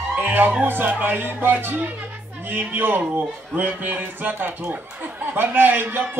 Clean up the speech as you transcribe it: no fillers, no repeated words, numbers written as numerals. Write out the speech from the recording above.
Eyabuuza nayimba ki? Nyimbi olwo lwempeereza Kato. Bannaye nja.